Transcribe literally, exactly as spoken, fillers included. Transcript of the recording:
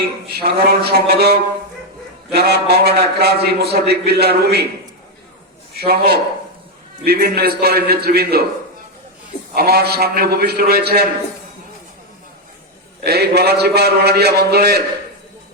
সাধারণ সম্পাদক জনাব মাওলানা কাজী মোসাদ্দেক বিল্লাহ রুমি সহ বিভিন্ন স্তরের নেতৃবৃন্দ। আমার সামনে উপবিষ্ট রয়েছেন এই গলাচিপা রোনাডিয়া বন্দরের।